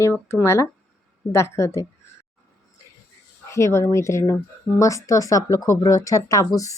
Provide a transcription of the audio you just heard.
मग तुम्हाला दाखवते. हे बघा मैत्रिणी, मस्त असं आपलं खोबरं छान तांबूस.